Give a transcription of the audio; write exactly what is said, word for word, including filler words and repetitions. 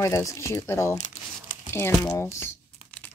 Or those cute little animals.